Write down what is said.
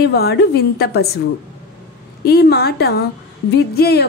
వాడు వింత పశువు. ఈ మాట విద్య.